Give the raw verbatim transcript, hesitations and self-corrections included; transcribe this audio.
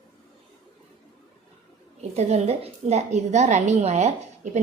இது வந்து இந்த இதுதான் ரன்னிங் ஒயர். இப்போ.